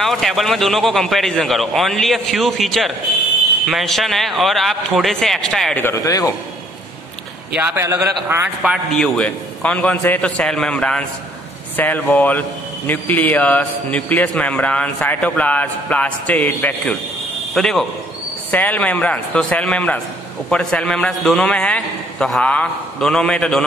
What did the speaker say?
आओ टेबल में दोनों को कंपैरिजन करो, only a few feature mention है और आप थोड़े से एक्स्ट्रा ऐड करो। तो देखो यहाँ पे अलग अलग 8 पार्ट दिए हुए हैं, कौन कौन से है, तो cell membranes, cell wall, nucleus, nucleus membrane, cytoplasm, plastid, vacuole. तो देखो सेल मेम्ब्रान्स, तो सेल मेम्ब्रान्स ऊपर सेल मेम्ब्रान्स दोनों में है, तो हाँ दोनों में, तो दोनों।